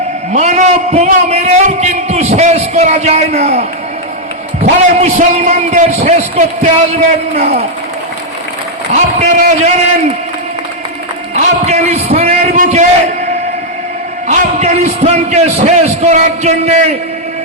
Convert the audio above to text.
মানব বোমা মেরেও কিন্তু শেষ করা যায় না। ফলে মুসলমানদের শেষ করতে আসবেন না। আপনারা জানেন, আফগানিস্তানের বুকে আফগানিস্তানকে শেষ করার জন্যে।